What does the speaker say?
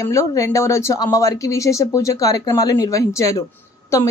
రెండవ రోజు అమ్మవారికి విశేష పూజ కార్యక్రమాలు నిర్వహించారు.